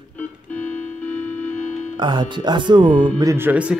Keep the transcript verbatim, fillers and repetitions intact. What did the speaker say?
Ah, ach so, mit dem Joystick.